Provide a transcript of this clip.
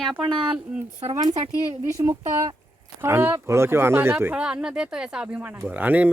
आपण सर्वांसाठी विषमुक्त फळं, फळं किंवा अन्न देतोय. भाजीपाला, फळं, अन्न देतो याचा अभिमान आहे. बरं, आणि.